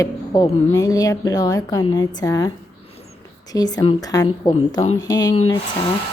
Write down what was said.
ผมให้เรียบร้อยก่อนนะจ๊ะ ที่สำคัญผมต้องแห้งนะจ๊ะ